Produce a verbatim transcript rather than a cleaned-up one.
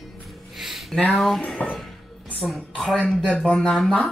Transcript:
Now, some creme de banana.